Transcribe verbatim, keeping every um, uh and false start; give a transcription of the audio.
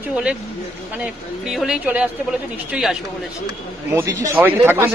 কিছু হলে মানে ফ্রি হলেই চলে আসতে বলেছে, নিশ্চয়ই আসবো বলেছি। মোদিজি সবাই কি থাকবেন?